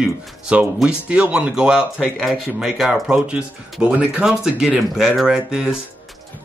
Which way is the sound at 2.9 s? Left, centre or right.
Centre.